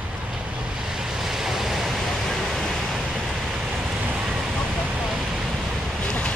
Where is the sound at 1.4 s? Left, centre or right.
Centre.